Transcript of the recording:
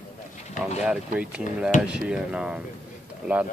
They had a great team last year, and a lot of